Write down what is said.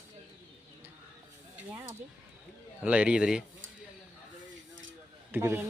ஏன் அப்படி? நல்லா எரியுதுடி. திக்கு.